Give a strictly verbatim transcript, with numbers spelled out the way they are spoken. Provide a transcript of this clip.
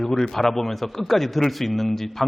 얼굴을 바라보면서 끝까지 들을 수 있는지.